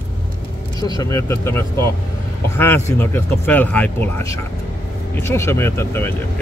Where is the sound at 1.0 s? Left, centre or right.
Centre.